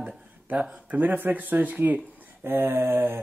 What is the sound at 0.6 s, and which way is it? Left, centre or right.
Speech, right.